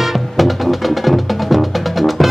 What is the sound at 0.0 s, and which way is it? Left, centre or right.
Music, centre.